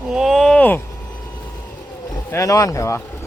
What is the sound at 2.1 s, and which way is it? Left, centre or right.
Speech, left.